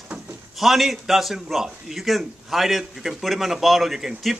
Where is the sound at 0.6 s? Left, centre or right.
Centre.